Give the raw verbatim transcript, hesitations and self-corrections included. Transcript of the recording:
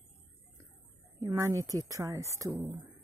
Humanity tries to